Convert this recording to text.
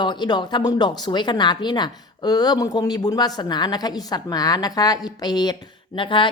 อกอีดอกถ้ามึงดอกสวยขนาดนี้น่ะเออมึงคงมีบุญวาสนานะคะอีสัตว์หมานะคะ อีเปรตนะคะ